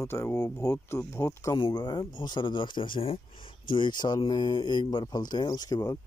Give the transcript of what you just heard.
होता है वो बहुत बहुत कम उगा है। बहुत सारे दरख्त ऐसे हैं जो एक साल में एक बार फलते हैं, उसके बाद।